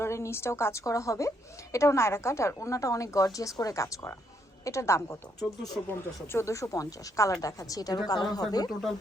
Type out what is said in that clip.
নিচটাও কাজ করা হবে। এটাও নায়রা কাট, আর ওড়নাটা অনেক গর্জিয়াস করে কাজ করা। এটার দাম কত? 1450। 1450। কালার দেখাচ্ছি, এটারও কালার হবে। টোটাল।